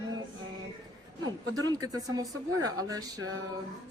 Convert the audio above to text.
Ну, подарунки — це само собою, але ж.